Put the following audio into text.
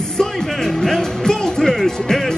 Excitement and voltage.